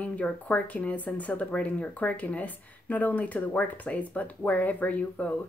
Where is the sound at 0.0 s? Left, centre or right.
Left.